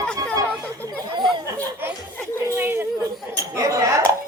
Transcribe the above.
ఏమిరా?